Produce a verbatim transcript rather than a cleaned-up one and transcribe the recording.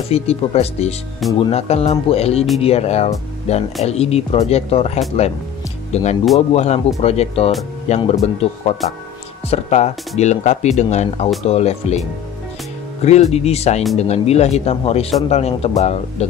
V tipe Prestige menggunakan lampu L E D D R L dan L E D projector headlamp dengan dua buah lampu proyektor yang berbentuk kotak, serta dilengkapi dengan auto leveling. Grill didesain dengan bilah hitam horizontal yang tebal.